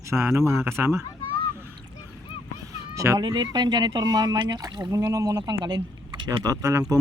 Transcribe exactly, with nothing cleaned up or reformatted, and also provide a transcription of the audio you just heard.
Sa ano mga kasama. Shout, Pag maliliit pa yung janitor mama niya, huwag mo nyo na muna tanggalin. Shout out na lang po.